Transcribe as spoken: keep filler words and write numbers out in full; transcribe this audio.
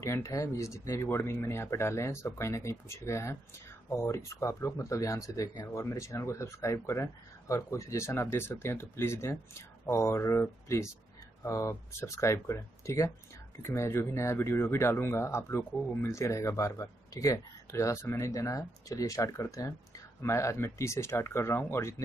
है, ये जितने भी वर्ड मीनिंग मैंने यहाँ पे डाले हैं सब कहीं ना कहीं पूछे गए हैं और इसको आप लोग मतलब ध्यान से देखें और मेरे चैनल को सब्सक्राइब करें और कोई सजेशन आप दे सकते हैं तो प्लीज़ दें और प्लीज़ सब्सक्राइब करें, ठीक है, क्योंकि मैं जो भी नया वीडियो जो भी डालूँगा आप लोग को वो मिलते रहेगा बार बार, ठीक है। तो ज़्यादा समय नहीं देना है, चलिए स्टार्ट करते हैं। मैं आज मैं टी से स्टार्ट कर रहा हूँ और जितने।